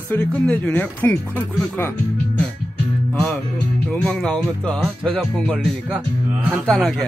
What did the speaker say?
소리 끝내주네. 쿵쾅쿵쾅. 네. 아, 음악 나오면 또 저작권 걸리니까 간단하게.